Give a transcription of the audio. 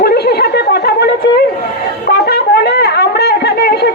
পুলিশের সাথে কথা বলেছি, কথা বলে আমরা এখানে এসেছি।